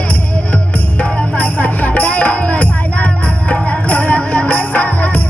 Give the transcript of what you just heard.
दैव झाला माझा खोरा असा.